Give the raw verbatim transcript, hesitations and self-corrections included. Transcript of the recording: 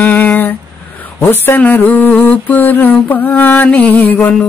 ओसन रूप रबानी गोनु।